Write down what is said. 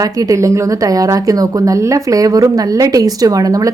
തയ്യാറാക്കിയിട്ടില്ലെങ്കിൽ ഒന്ന് തയ്യാറാക്കി നോക്കൂ. നല്ല ഫ്ലേവറും നല്ല ടേസ്റ്റുമാണ്. നമ്മൾ